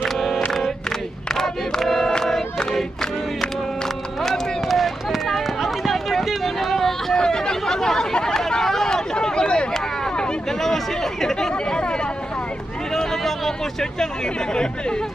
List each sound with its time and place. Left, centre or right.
1.3 s crowd: centre
2.2 s music: centre
4.2 s run: centre
7.2 s chatter: centre
10.6 s chatter: centre
14.5 s speech: centre